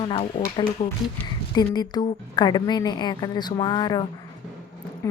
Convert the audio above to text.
ನಾವು ಹೋಟೆಲ್ಗೆ ಹೋಗಿ ತಿಂದಿದ್ದು ಕಡಿಮೆನೇ, ಯಾಕಂದರೆ ಸುಮಾರು.